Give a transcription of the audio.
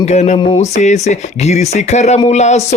మూసేసే గిరిశిఖరములా.